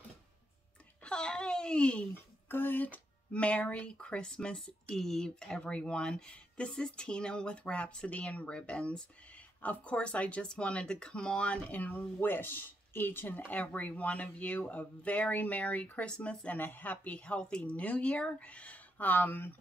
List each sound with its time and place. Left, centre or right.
1.0 s speech: centre
2.1 s speech: left; by 4.9 s centre
4.9 s speech: centre
16.5 s speech: left